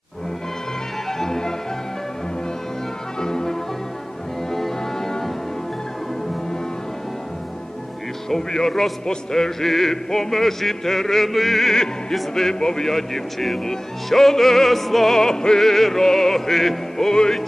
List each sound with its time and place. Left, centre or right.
1.2 s music: centre
3.2 s music: left
4.5 s music: centre
8.3 s speech: centre
12.1 s speech: centre
12.9 s speech: centre
15.1 s speech: centre
15.6 s speech: centre